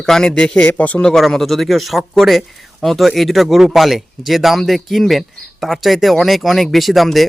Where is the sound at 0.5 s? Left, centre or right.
Left.